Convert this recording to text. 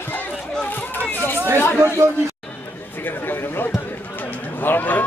Sportovní.